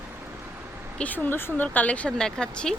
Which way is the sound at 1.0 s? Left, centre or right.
Left.